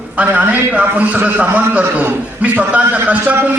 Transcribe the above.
आणि अनेक आपण सगळं सामान करतो. मी स्वतःच्या कष्टातून.